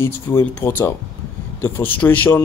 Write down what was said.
Viewing portal. The frustration.